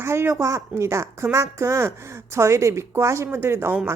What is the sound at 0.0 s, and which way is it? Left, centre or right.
A woman's voice, right.